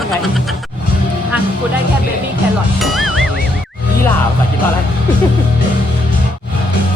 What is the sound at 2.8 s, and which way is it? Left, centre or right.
Speech, centre.